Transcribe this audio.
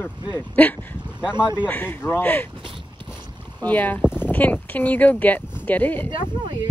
Fish. That might be a big drum. Yeah. Can you go get it? It definitely.